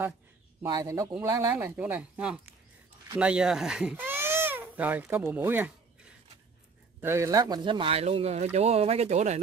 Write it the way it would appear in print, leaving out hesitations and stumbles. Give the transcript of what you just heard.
Mài thì nó cũng láng láng này chỗ này ha. Nay giờ rồi có bộ mũi nha. Từ lát mình sẽ mài luôn chỗ mấy cái chỗ này.